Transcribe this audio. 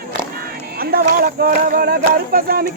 அந்த வாழக்கோல வாழ கருப்பசாமி.